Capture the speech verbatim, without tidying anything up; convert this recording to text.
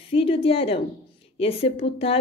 Filho de Arão, e sepultaram.